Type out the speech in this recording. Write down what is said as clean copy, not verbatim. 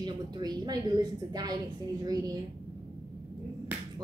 Number 3. You might need to listen to guidance in his reading.